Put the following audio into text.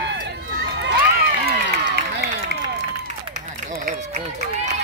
Man. I know, that was close.